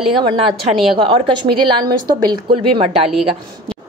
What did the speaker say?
वरना अच्छा नहीं होगा। और कश्मीरी लाल मिर्च तो बिल्कुल भी मत डालिएगा।